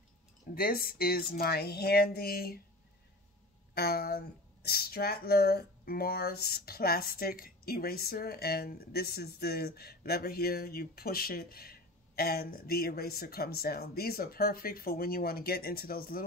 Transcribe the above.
This is my handy Staedtler Mars plastic eraser, and this is the lever here. You push it and the eraser comes down. These are perfect for when you want to get into those little